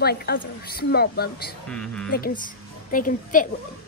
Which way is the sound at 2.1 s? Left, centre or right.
Left.